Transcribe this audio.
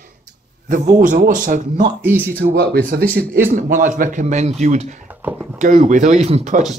The rules are also not easy to work with, so this isn't one I'd recommend you would go with or even purchase.